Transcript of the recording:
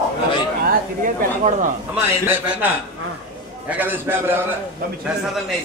తిరిగి పెట్టకూడదు. అమ్మా, ఏకాదశి పేపర్ ఎవరు ప్రసాదం.